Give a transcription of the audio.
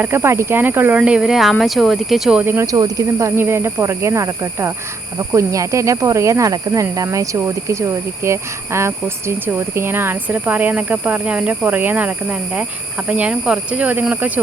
അവർക്ക് പഠിക്കാനൊക്കെ ഉള്ളതുകൊണ്ട് ഇവർ അമ്മ ചോദിക്കുക ചോദ്യങ്ങൾ ചോദിക്കുന്നു പറഞ്ഞ് ഇവരെന്റെ പുറകെ നടക്കും കേട്ടോ. അപ്പോൾ കുഞ്ഞാറ്റ എന്റെ പുറകെ നടക്കുന്നുണ്ട്. അമ്മ ചോദിക്ക് ചോദിക്ക്, ക്വസ്റ്റ്യൻ ചോദിക്ക്, ഞാൻ ആൻസർ പറയാമെന്നൊക്കെ പറഞ്ഞ് അവന്റെ പുറകെ നടക്കുന്നുണ്ട്. അപ്പം ഞാൻ കുറച്ച് ചോദ്യങ്ങളൊക്കെ.